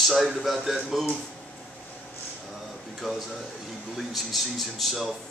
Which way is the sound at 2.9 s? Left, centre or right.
Centre.